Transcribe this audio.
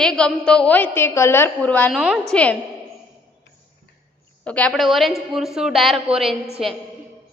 ગમતો હોય તે કલર પૂરવાનો છે. તો કે આપણે ઓરેન્જ પૂરશું, ડાર્ક ઓરેન્જ છે.